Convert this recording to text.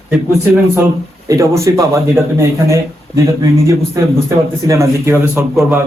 যে question bank solve এটা অবশ্যই পাবা, যেটা তুমি এখানে যেটা তুমি নিজে বুঝতে বুঝতে পারতেছিলে না যে কিভাবে সলভ করবা।